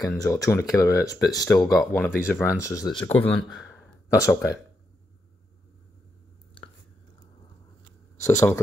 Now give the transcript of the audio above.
or 200 kilohertz, but still got one of these other answers that's equivalent, that's okay. So let's have a look at